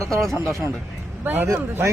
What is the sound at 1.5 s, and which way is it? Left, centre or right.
Speech, right.